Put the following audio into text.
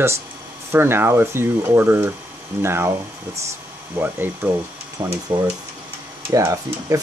Just for now, if you order now, it's what, April 24th? Yeah, if